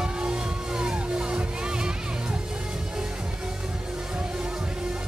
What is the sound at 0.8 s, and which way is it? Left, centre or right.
Music, centre.